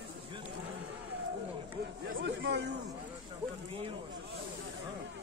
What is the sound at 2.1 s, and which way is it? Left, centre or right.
Speech, right.